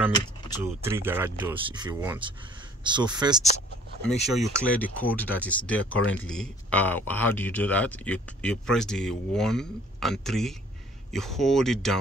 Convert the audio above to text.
It to 3 garage doors if you want. So first, make sure you clear the code that is there currently. How do you do that? You press the 1 and 3, you hold it down.